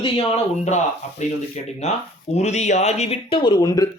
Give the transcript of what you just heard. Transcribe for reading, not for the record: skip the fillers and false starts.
உறுதியான ஒன்றா அப்படின்னு வந்து கேட்டீங்கன்னா உறுதியாகிவிட்ட ஒரு ஒன்று.